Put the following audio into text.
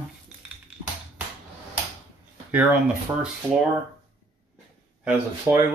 Here on the first floor has a toilet.